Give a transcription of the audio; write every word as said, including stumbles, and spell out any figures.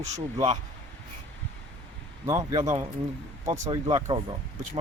Dla, no wiadomo, po co i dla kogo. Być może.